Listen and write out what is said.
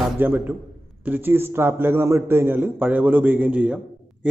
Charge ചെയ്യാൻ പറ്റും. തിരിച്ച് ഈ സ്ട്രാപ്പിലേക്ക് നമ്മൾ ഇട്ട് കഴിഞ്ഞാൽ പഴയ പോലെ ഉപയോഗിക്കുകയും ചെയ്യാം.